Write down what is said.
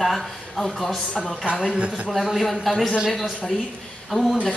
El cos amb el cava i nosaltres volem alimentar a més a més l'esperit amb un munt de